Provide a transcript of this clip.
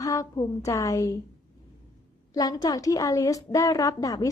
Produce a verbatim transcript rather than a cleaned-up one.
ภาคภูมิใจ หลังจากที่อลิซได้รับดาบวิ